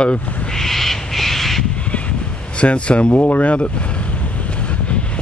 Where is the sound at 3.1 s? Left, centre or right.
Left.